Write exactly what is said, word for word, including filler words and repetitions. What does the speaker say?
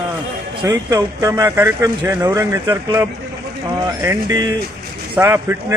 સંયુક્ત ઉપક્રમે આ કાર્યક્રમ છે. નવરંગ nature club, ND Shah fitness.